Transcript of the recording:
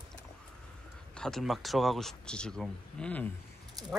다들 막 들어가고 싶지 지금.